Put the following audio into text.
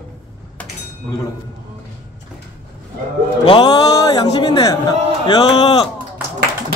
어느 걸로? 와, 양심 있네. 야.